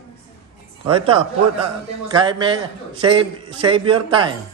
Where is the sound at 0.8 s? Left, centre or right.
Centre.